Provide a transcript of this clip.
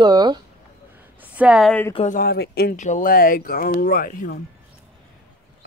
Sad because I have an injured leg. I'm right here.